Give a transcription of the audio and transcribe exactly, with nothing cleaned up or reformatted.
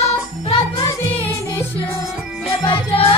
پرٛٮ۪تھ بدی نِش مےٚ بچٲ۔